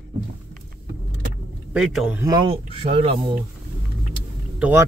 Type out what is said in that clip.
Peb tsoom Hmoob sawv los mus tuav.